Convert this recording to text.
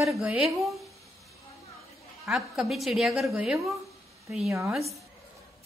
गए हो? आप कभी चिड़ियाघर गए हो? तो यस.